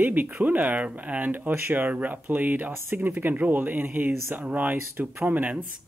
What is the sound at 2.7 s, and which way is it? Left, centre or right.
Speech, right.